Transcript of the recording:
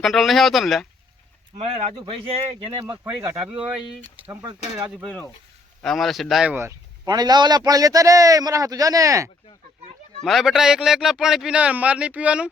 Control નહીં આવતો ને લે. મારે રાજુભાઈ છે, જેને મગફળી ઘટાવી હોય એ સંપર્ક કરે રાજુભાઈનો. અમારે છે ડ્રાઈવર. પાણી લાવો લે, પાણી લેતા રે મારા હાથું જાને. મારા બેટા એકલા એકલા પાણી પીને, માર નહીં પીવાનું.